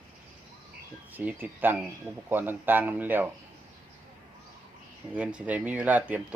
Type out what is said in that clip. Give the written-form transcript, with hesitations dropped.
เฮ็ดสีติดตั้งอุปกรณ์ต่างๆให้มันแล้ว มื้ออื่นสิได้มีเวลาเตรียม